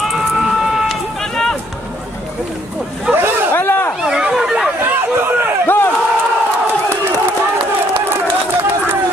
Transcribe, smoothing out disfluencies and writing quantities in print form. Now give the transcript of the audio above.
Έλα! Γκολ!